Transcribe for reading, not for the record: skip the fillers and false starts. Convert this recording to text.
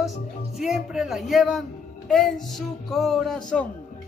Siempre la llevan en su corazón.